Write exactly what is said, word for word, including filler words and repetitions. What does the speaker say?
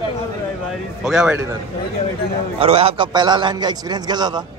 हो गया भाई डिनर। और भाई आपका पहला लैंड का एक्सपीरियंस कैसा था?